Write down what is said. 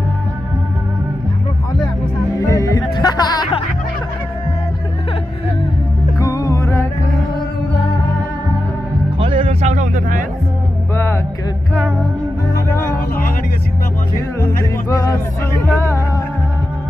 हाम्रो खले हाम्रो साथी। खलेहरू साउसा हुन्छ थाहा। अगाडिको सिटमा बस्यो।